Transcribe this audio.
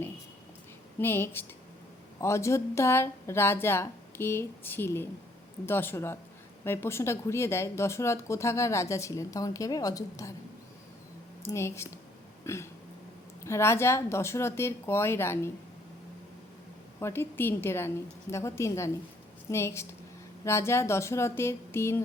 Next, অযোধ্যার রাজা কে ছিলেন? দশরথ। বা এই প্রশ্নটা ঘুরিয়ে দেয়, দশরথ কোথাকার রাজা ছিলেন? তখন কী হবে? অযোধ্যার। নেক্সট, রাজা দশরথের কয় রানী? কটি? তিনটে রানী। দেখো, তিন রানী। নেক্সট, রাজা দশরথের তিন